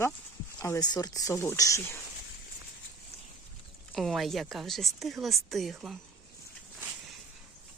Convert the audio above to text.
Але сорт солодший. Ой, яка вже стигла-стигла.